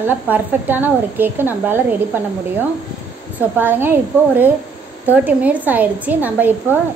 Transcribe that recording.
நல்லா பர்ஃபெக்டான ஒரு கேக்கு நம்மளால் ரெடி பண்ண முடியும். ஸோ பாருங்கள், இப்போது ஒரு 30 மினிட்ஸ் ஆயிடுச்சு. நம்ம இப்போ